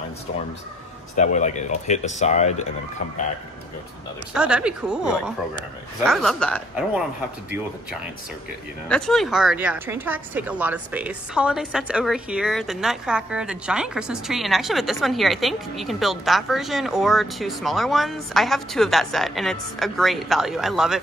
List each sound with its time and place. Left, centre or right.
1.1 s speech: left
4.3 s a woman's voice: centre
8.8 s a woman's voice: centre